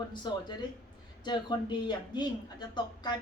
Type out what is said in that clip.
คนโสดจะได้เจอคนดีอย่างยิ่ง อาจจะตกกลาย